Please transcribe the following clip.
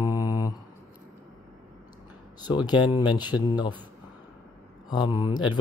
So again, mention of